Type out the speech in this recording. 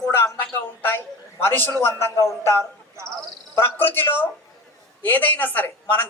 కూడా అందంగా ఉంటాయి, మనుషులు అందంగా ఉంటారు. ప్రకృతిలో ఏదైనా సరే మనం.